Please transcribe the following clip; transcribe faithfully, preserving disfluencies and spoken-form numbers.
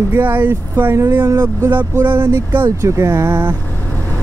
Guys finally हम लोग गुलाबपुरा से निकल चुके हैं।